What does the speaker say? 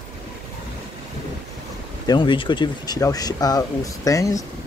Tem um vídeo que eu tive que tirar os tênis.